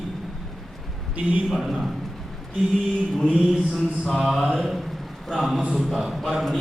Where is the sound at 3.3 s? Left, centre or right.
Centre.